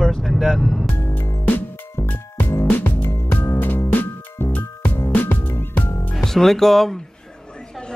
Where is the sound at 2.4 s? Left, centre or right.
Left.